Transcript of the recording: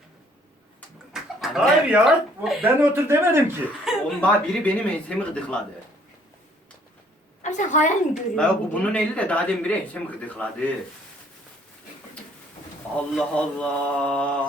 Hayır ya. Ben otur demedim ki. Oğlum bak biri benim ensemi gıdıkladı. Abi sen hayal mi görüyorsun? La yok bunun eli de daha demin biri ensemi gıdıkladı. Allah Allah.